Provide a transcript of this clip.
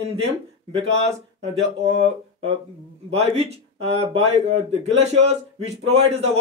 In them, because by the glaciers which provides the.